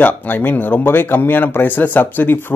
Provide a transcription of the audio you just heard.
ஐ மீன் ரொம்பவே கம்மியான ப்ரைஸில் சப்சிடி.